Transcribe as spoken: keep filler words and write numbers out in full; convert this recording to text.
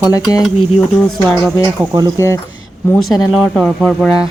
শেষলৈকে ভিডিঅ'টো চোৱাৰ বাবে সকলোকে মোৰ চেনেলৰ তৰফৰ পৰা।